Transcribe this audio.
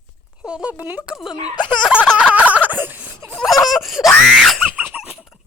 Hala bunu mu kullanıyor?